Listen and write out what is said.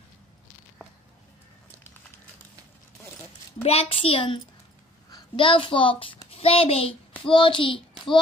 Braixen, Delphox, Febe, Florty.